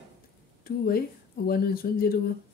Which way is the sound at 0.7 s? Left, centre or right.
Left.